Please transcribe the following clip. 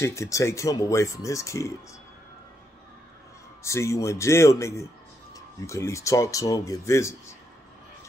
Shit could take him away from his kids. See you in jail, nigga. You can at least talk to him, get visits.